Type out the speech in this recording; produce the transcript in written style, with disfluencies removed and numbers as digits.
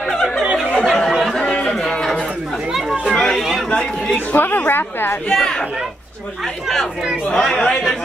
Whoever wrapped that. Yeah.